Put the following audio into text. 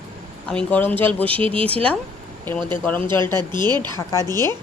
আমি গরম জল বসিয়ে দিয়েছিলাম, এর মধ্যে গরম জলটা দিয়ে ঢাকা দিয়ে।